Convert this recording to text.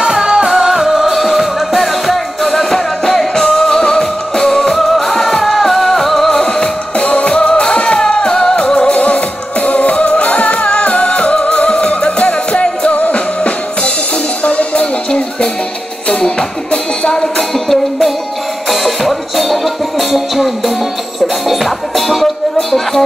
Da 0 a 100, da 0 a 100. Da 0 a 100. Salto sulle spalle della gente, sono un battito che sale che ti prende. Se fuori c'è la notte che si accende, se la mia estate che tu goderò per sempre.